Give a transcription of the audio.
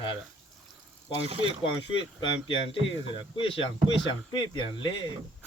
ကွန်ရွှေ့ ကွန်ရွှေ့ ပြန်ပြန်လှည့်ဆိုတာ ကွေ့ရှောင် ကွေ့ရှောင် တွေ့ပြန်လှည့်။